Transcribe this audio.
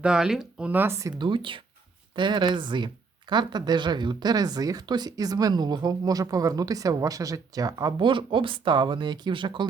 Далі у нас ідуть Терези. Карта дежавю. Терези, хтось із минулого може повернутися у ваше життя, або ж обставини, які вже коли.